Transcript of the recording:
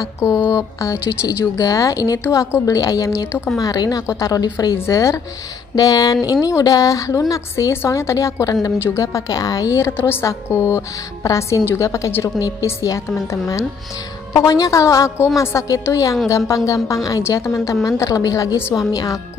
Aku cuci juga. Ini tuh aku beli ayamnya itu kemarin, aku taruh di freezer. Dan ini udah lunak sih, soalnya tadi aku rendam juga pakai air, terus aku perasin juga pakai jeruk nipis ya teman-teman. Pokoknya kalau aku masak itu yang gampang-gampang aja teman-teman, terlebih lagi suami aku.